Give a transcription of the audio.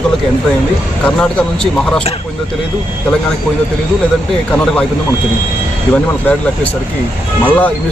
Enter అయింది. కర్ణాటక నుంచి మహారాష్ట్రకు పోయిందో తెలియదు, తెలంగాణకు పోయిందో తెలియదు, లేదంటే కర్ణాటక అయిపోయిందో మనకు తెలియదు. ఇవన్నీ మన క్లారిటీ లేకపోయేసరికి మళ్ళీ.